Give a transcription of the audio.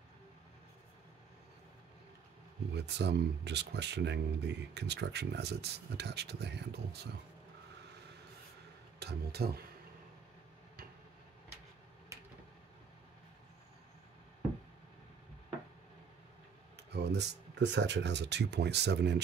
With some just questioning the construction as it's attached to the handle, so time will tell. Oh, and this hatchet has a 2.7 inch